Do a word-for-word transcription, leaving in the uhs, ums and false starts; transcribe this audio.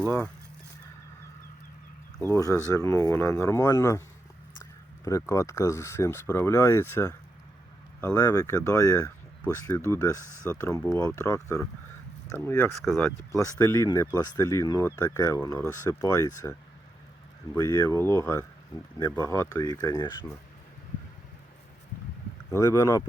Ложе зерно вона нормально, прикатка з усім справляється, але викидає по сліду, де затрамбував трактор. Та ну, як сказати, пластилін, не пластилін, ну от таке воно розсипається, бо є волога, небагато її, звісно. Глибина.